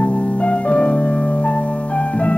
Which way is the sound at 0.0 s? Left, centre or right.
Left.